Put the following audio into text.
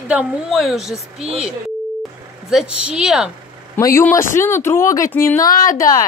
Домой уже спи. Зачем? Мою машину трогать не надо.